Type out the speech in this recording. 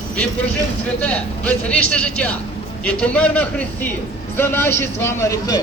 Він прожив святе, безгрішне життя і помер на хресті за наші з вами гріхи.